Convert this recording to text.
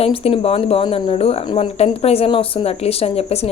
Times తిని బాగుంది బాగుంది అన్నాడు. మన 10th praise అన్న వస్తుంది అట్లీస్ట్ అని చెప్పేసి.